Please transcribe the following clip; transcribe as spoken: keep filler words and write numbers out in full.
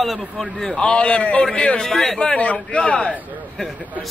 All of it before the deal. All of it before the deal. Street money on God.